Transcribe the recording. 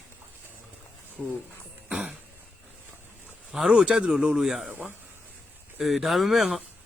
ဟိုငါတို့ကိုကြိုက်တယ်လို့လုပ်လို့ရတယ်ကွာ။အေးဒါပေမဲ့ငါ